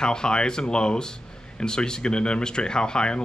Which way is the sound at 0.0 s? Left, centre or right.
Centre.